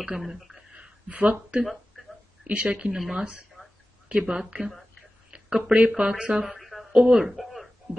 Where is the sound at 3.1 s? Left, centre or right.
Centre.